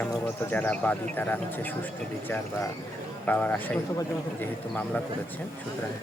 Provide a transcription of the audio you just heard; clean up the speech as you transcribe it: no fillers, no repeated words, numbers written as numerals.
সম্ভবত যারা বাদী তারা হচ্ছে সুষ্ঠু বিচার বা পাওয়ার আশায় যেহেতু মামলা করেছেন, সুতরাং।